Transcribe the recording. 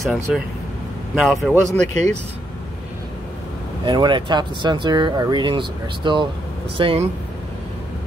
Sensor. Now, if it wasn't the case, and when I tap the sensor, our readings are still the same,